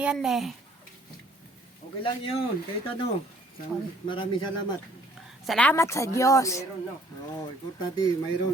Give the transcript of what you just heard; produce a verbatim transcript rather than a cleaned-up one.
Yan eh. Okay lang yun, kahit ano. Sa- Maraming salamat. Salamat sa Diyos. Meron, no? Oo, importante, mayroon.